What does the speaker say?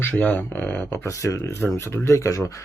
Що я попросив звернутися до людей, кажу,